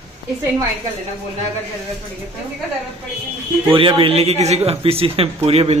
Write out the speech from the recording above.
इसे इनवाइट कर लेना, बोलना अगर जरूरत पड़ेगी तो। किसी को जरूरत पड़ेगी। पूरियां बेलने की किसी को पीसी पूरियां बेलने।